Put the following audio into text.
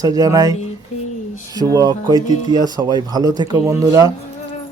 জানাই। শুভ অক্ষয় তৃতীয়া, সবাই ভালো থেকো বন্ধুরা।